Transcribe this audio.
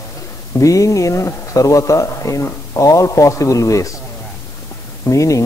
Being in Sarvata in all possible ways, meaning